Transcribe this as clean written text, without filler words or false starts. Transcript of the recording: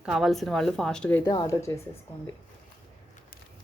కావాల్సిన వాళ్ళు ఫాస్ట్గా అయితే ఆర్డర్ చేసేసుకోండి.